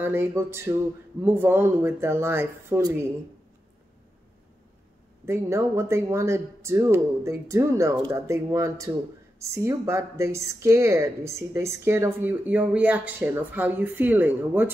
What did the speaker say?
Unable to move on with their life fully. They know what they want to do. They do know that they want to see you, but they're scared. You see, they're scared of you, your reaction, of how you're feeling, or what.